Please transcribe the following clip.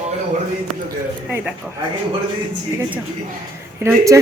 এই দেখো, ঠিক আছে, এটা হচ্ছে।